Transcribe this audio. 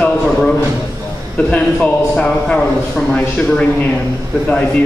Spells are broken. The pen falls powerless from my shivering hand with thy dear.